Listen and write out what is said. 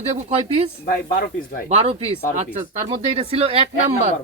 দেখবো কয় পিস? ভাই 12 পিস ভাই। 12 পিস। আচ্ছা, তার মধ্যে এটা ছিল 1 নাম্বার।